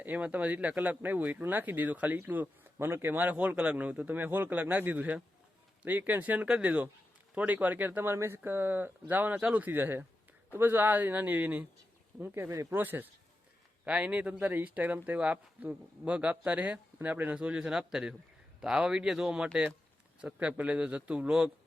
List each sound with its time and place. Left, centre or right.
0.0 s speech: right